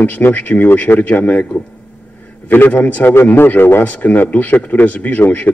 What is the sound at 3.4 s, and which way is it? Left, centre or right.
Speech, left.